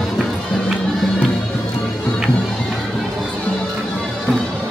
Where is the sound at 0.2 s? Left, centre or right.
Centre.